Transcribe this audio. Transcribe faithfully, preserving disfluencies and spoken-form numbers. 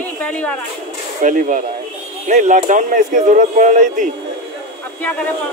पहली बार आए। पहली बार आए। नहीं, लॉकडाउन में इसकी जरूरत पड़ रही थी। अब क्या करें?